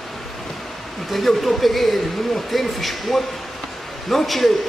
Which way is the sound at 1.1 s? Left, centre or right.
Centre.